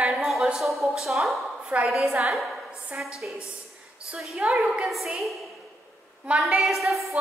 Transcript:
Grandma also cooks on Fridays and Saturdays. So here you can see Monday is the